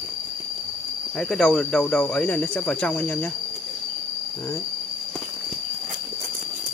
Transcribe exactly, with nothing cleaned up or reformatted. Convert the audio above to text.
Đấy, cái đầu đầu đầu ấy này nó sẽ vào trong anh em nhé. Đấy.